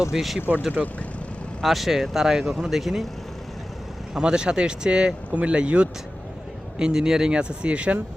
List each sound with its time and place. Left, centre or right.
0.0 s speech: centre
0.7 s speech: centre
1.6 s speech: centre
4.1 s speech: centre